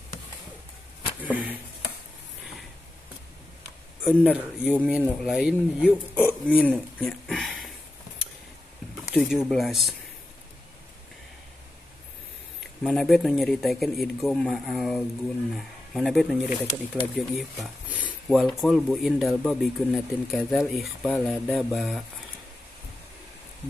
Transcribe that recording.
Bener yuminu lain yu'minu nya. 17. Mana bet nu nyaritakeun idgham ma'al gunnah. Mana bet nu nyaritakeun iqlab jeung ikhfa. Wal qalbu indal ba bi gunnatin kadzal ikhfa lada ba.